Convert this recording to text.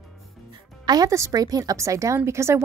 I have the spray paint upside down because I